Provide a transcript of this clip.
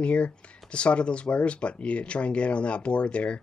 Here to solder those wires, but you try and get on that board there.